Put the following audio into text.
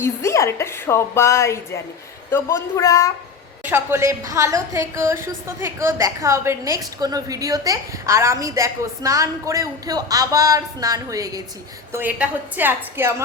Easy, আর এটা সবাই জানে। তো বন্ধুরা সকলে ভালো থেকো, সুস্থ থেকো, দেখা হবে নেক্সট কোনো ভিডিওতে। আর আমি দেখো স্নান করে উঠেও আবার স্নান হয়ে গেছি। তো এটা হচ্ছে আজকে আমার।